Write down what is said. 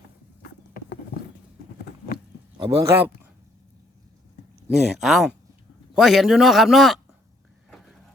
เอาเบิ่งครับ นี่เอา พอเห็นอยู่เนาะครับเนาะ